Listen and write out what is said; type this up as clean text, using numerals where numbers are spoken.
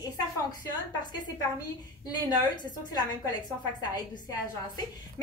Et ça fonctionne parce que c'est parmi les neutres. C'est sûr que c'est la même collection, fait que ça aide aussi à agencer.